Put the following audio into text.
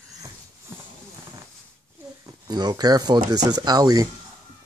No, careful, this is owie.